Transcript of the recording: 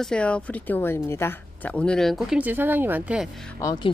안녕하세요. 프리티우먼입니다. 자, 오늘은 꽃김치 사장님한테 김.